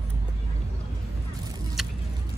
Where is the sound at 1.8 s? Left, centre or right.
Centre.